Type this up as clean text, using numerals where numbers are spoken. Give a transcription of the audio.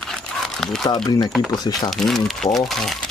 Vou tá abrindo aqui pra vocês estar vendo, hein? Porra.